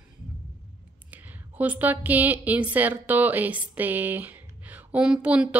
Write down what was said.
Justo aquí inserto un punto.